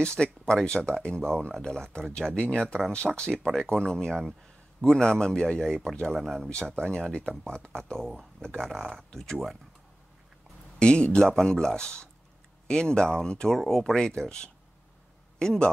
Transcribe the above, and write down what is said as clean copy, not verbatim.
Statistik pariwisata inbound adalah terjadinya transaksi perekonomian guna membiayai perjalanan wisatanya di tempat atau negara tujuan. I18. Inbound Tour Operators. Inbound.